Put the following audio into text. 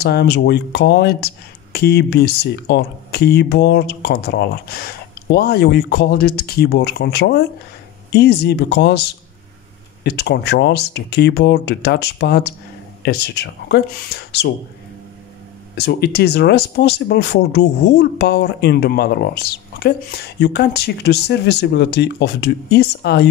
Sometimes we call it KBC or keyboard controller. Why we called it keyboard controller? Easy, because it controls the keyboard, the touchpad, etc. Okay, so it is responsible for the whole power in the motherboards. Okay, you can check the serviceability of the SIU.